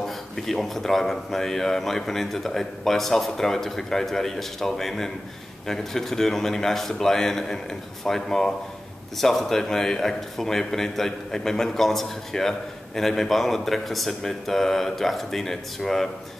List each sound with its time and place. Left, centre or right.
0.0 s a man's voice: centre